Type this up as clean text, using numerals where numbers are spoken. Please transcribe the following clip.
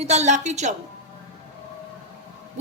তার lucky charm.